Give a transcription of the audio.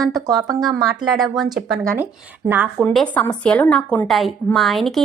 అంత కోపంగా మాట్లాడావు అని చెప్పాను. కానీ నాకుండే సమస్యలు నాకుంటాయి. మా ఆయనకి.